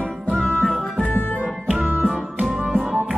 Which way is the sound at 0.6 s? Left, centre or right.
Centre.